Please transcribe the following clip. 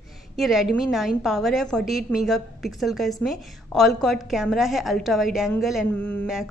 ये Redmi 9 Power है, 48 megapixel का इसमें all quad camera है, ultra wide angle and.